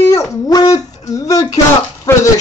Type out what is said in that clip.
With the cup for the